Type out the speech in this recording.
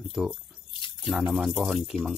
Untuk penanaman pohon kimeng.